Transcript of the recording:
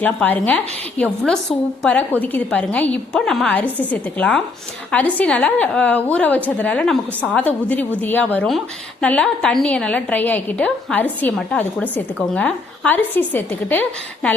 பாருங்கள், எவ்வளோ சூப்பராக கொதிக்குது பாருங்கள். இப்போ நம்ம அரிசி சேர்த்துக்கலாம். அரிசி நல்லா ஊற வச்சதுனால நமக்கு சாதம் உதிரி உதிரியாக வரும். நல்லா தண்ணியை நல்லா ட்ரை ஆக்கிட்டு அரிசியை மட்டும் அது கூட சேர்த்துக்கோங்க. அரிசி சேர்த்துக்கிட்டு நல்லா.